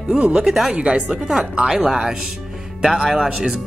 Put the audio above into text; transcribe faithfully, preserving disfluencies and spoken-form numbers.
Ooh, look at that, you guys. Look at that eyelash. That eyelash is